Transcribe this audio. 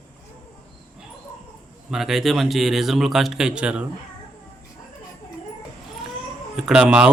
మనకైతే మంచి రీజనబుల్ కాస్ట్గా ఇచ్చారు. ఇక్కడ మా.